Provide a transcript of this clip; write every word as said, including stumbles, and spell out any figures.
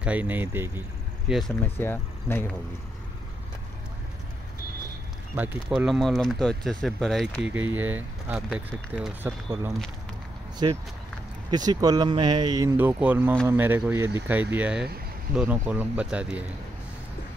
दिखाई नहीं देगी, ये समस्या नहीं होगी। बाकी कॉलम वॉलम तो अच्छे से भराई की गई है, आप देख सकते हो सब कॉलम। सिर्फ किसी कॉलम में है, इन दो कॉलमों में मेरे को ये दिखाई दिया है, दोनों कॉलम बता दिए हैं।